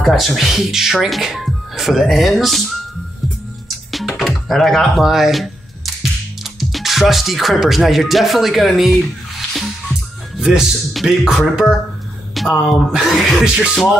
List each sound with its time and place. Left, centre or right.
0.0 s speech: centre
3.9 s music: centre
4.5 s speech: centre
10.3 s speech: centre